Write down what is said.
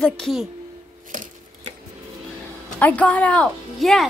The key. I got out. Yes.